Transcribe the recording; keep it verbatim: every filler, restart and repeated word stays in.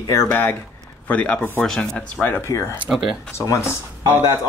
Airbag for the upper portion, that's right up here. Okay. So once all that's